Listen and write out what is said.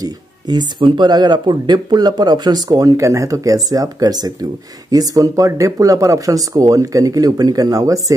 इस फोन पर अगर आपको डेवलपर ऑप्शंस को ऑन करना है तो कैसे आप कर सकते हो। इस फोन पर डेवलपर ऑप्शंस को ऑन करने के लिए ओपन करना होगा।